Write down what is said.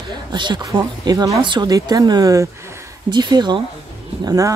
À chaque fois. Et vraiment sur des thèmes différents. Il y en a.